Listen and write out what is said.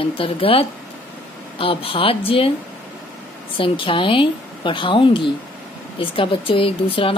अंतर्गत अभाज्य संख्याएं पढ़ाऊंगी। इसका बच्चों एक दूसरा